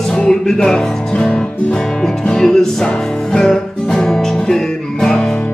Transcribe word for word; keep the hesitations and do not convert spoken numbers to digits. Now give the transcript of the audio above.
Wohl bedacht und ihre Sache gut gemacht.